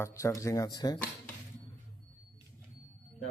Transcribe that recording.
Charging আছে।